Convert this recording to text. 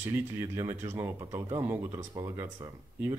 Усилители для натяжного потолка могут располагаться и